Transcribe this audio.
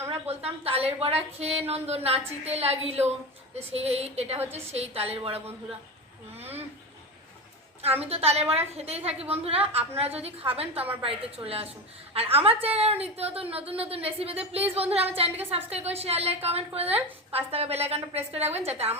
আমরা বলতাম তালের বড়া খেয়ে নন্দ নাচিতে লাগিল, তো এটা হচ্ছে সেই তালের বড়া বন্ধুরা। আমি তো তালের বড়া খেতেই থাকি বন্ধুরা, আপনারা যদি খাবেন তো আমার বাড়িতে চলে আসুন। আর আমার চ্যানেলের নিত্য নতুন নতুন নতুন রেসিপিতে প্লিজ বন্ধুরা আমার চ্যানেলটিকে সাবস্ক্রাইব করে share like comment করে দেবেন, পাঁচ টাকা বেল আইকনটা প্রেস করে রাখবেন যাতে আমার।